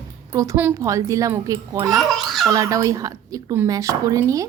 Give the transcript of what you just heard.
প্রথম ফল দিলাম ওকে কলা। কলাটা ওই হাত একটু ম্যাশ করে নিয়ে।